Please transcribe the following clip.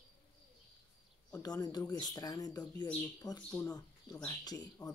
Od one druge strane dobijaju potpuno drugačiji odgovor.